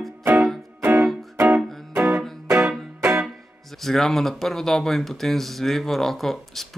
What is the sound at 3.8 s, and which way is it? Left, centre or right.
Speech, centre.